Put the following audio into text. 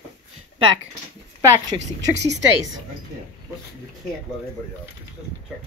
Back. Back, Trixie. Trixie stays. I can't. You can't let anybody out. Just check.